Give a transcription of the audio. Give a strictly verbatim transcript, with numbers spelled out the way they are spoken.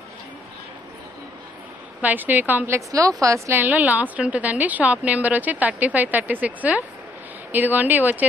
వైష్ణవి కాంప్లెక్స్లో ఫస్ట్ లైన్లో లాస్ట్ ఉంటుందండి. షాప్ నెంబర్ వచ్చి thirty five thirty six. ఇదిగోండి, ఇవి వచ్చేసి.